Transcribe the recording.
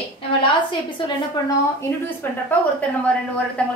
நம்ம லாஸ்ட் எபிசோட்ல என்ன பண்ணோம்? இன்ட்ரடியூஸ் பண்றப்ப ஒருத்தர் நம்ம ரெண்டு ஒருத்தவங்க.